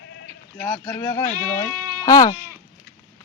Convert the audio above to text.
ते आकार वेगळा आहे त्याचा बाई. हा.